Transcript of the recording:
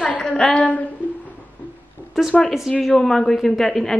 This one is usual mango you can get in any